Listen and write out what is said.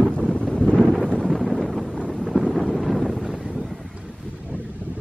(no speech)